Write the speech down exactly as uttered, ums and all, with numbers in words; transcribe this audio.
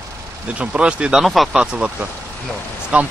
Deci împrăștie, dar nu fac față, văd că. Nu. Sunt cam.